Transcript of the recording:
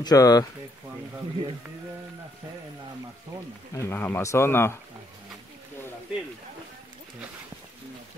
Mucho. Juan Gabriel vive en la Amazonas. En las Amazonas. De Brasil.